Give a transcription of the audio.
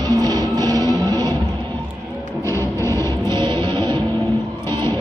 (no speech)